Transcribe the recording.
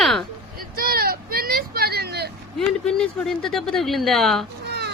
ఏంటి పిన్నిస్ పడి ఇంత దెబ్బ తగిలిందా?